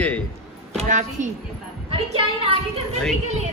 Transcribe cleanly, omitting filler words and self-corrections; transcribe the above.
राखी। अरे क्या ये आगे कर करने के लिए?